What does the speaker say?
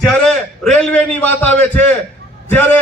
જ્યારે રેલવેની વાત આવે છે, જ્યારે